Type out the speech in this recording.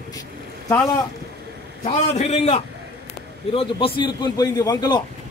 చాలా చాలా ధైర్యంగా ఈరోజు బస్సు ఇరుక్కుని పోయింది వంకలో.